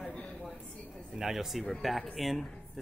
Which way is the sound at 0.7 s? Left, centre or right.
Left.